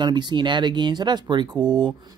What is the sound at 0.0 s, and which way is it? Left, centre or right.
Speech, centre.